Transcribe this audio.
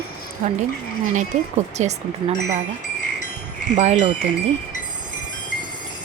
అండి నేనైతే కుక్ చేసుకుంటున్నాను, బాగా బాయిల్ అవుతుంది.